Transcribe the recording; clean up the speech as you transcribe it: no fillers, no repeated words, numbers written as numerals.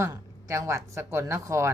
ง จังหวัดสกลนคร